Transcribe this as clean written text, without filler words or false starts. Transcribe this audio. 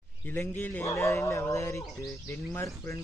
இலங்கையில் ஏலாலில் அவதரித்து Denmark, French.